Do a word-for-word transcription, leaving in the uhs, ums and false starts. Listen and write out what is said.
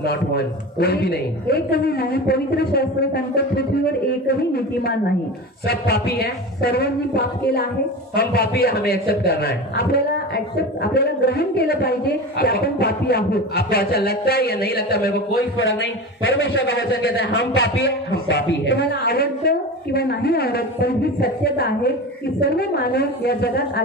Not one, कोई भी नहीं. एकही नाही. पवित्र शास्त्र सांगतं, पृथ्वीवर एकही नीतिमान नाही. सब पापी हैं. सर्वांनी पाप केलं आहे. हम पापी है, हमें एक्सेप्ट करना है. आपल्याला ॲक्सेप्ट, आपल्याला ग्रहण केलं पाहिजे की आपण पापी आहोत. आपको अच्छा लगता है या नहीं लगता, मेरे को कोई फर्क नहीं. परमेश्वर का वचन कहता है, हम पापी है, हम पापी है. तुम्हाला आवडतं किंवा नाही आवडत, पण ही सत्यता आहे की सर्व मानव या जगात.